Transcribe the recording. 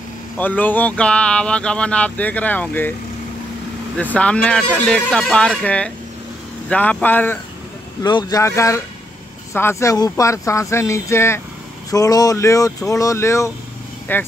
और लोगों का आवागमन आप देख रहे होंगे। जो सामने अटल एकता पार्क है, जहां पर लोग जाकर सांसें ऊपर सांसें नीचे, छोड़ो ले छोड़ो ले।